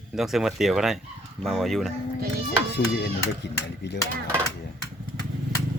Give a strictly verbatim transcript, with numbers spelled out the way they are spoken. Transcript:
ต้องซื้อมาเตียวก็ได้ มาว่าอยู่นะ สู้เย็นก็กินอะไรพี่เลือกเอาเอง.